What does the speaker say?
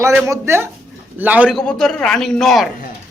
কালারের মধ্যে লাহোরি কবুতর রানিং নর। হ্যাঁ।